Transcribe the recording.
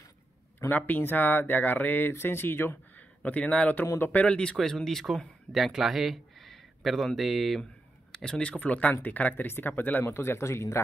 Una pinza de agarre sencillo, no tiene nada del otro mundo, pero el disco es un disco de anclaje, perdón, es un disco flotante, característica pues de las motos de alto cilindraje.